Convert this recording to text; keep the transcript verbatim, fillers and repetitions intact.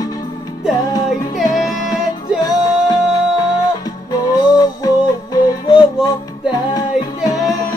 大レンジャー、ウォーウォーウォーウォー大レ。